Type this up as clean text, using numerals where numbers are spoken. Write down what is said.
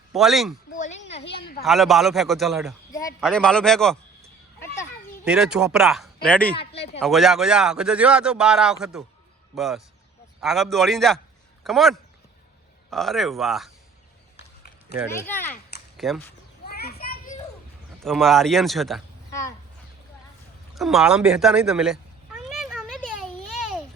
Bowling. Bowling નહીં, અમે. હાલો, બાલો ફેંકો, ચાલ હેડો. અરે, બાલો ફેંકો. નીરજ ચોપરા રેડી. આગો જા, આગો જા, આગો જા. જો, આ તો બાર આ વખત તું બસ આગળ દોડીને જા. કમોન. અરે વાહ, હેડ. નહીં ગણાય. કેમ? તો મારા આર્યન છે તા. હા. માળામાં બેહતા નહીં તમે લે. અમે બેહીએ.